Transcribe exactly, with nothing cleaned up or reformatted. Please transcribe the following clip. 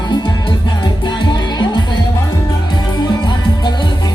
เออใจใจ แต่วันนั้นตัวฉันก็เลย